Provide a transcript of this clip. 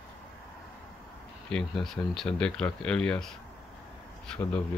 Piękna samica Deklak Elias z hodowli.